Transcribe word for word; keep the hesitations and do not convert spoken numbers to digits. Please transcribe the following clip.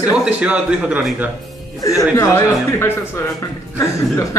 Si vos te llevaba a tu hijo a Crónica. Y tenías veintidós años. No, iba, iba yo solo.